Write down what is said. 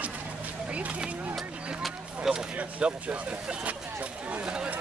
Are you kidding me? Double chest.